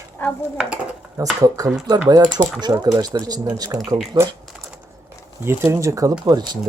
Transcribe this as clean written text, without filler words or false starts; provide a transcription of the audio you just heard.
Abone. Yalnız kalıplar bayağı çokmuş arkadaşlar, içinden çıkan kalıplar. Yeterince kalıp var içinde.